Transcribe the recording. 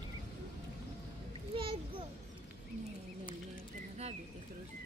Ne, ne, ne, to ne rabite.